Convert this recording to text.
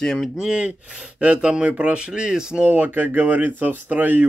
7 дней. Это мы прошли и снова, как говорится, в строю.